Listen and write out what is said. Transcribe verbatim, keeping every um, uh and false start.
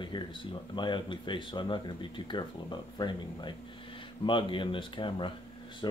Here to see my ugly face, so I'm not gonna be too careful about framing my mug in this camera. So.